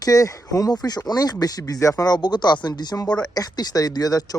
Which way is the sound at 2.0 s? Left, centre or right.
Left.